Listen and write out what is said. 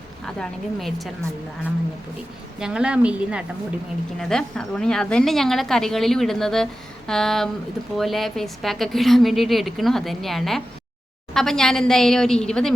അതാണെങ്കിൽ മേടിച്ചാൽ നല്ലതാണ് മഞ്ഞൾപ്പൊടി. ഞങ്ങൾ മില്ലിൽ നിന്നാട്ടം പൊടി മേടിക്കുന്നത്. അതുകൊണ്ട് അത് തന്നെ ഞങ്ങൾ കറികളിൽ ഇടുന്നത്. ഇതുപോലെ ഫേസ് പാക്കൊക്കെ ഇടാൻ വേണ്ടിയിട്ട് എടുക്കണം, അത് തന്നെയാണ്. അപ്പം ഞാൻ എന്തായാലും ഒരു 20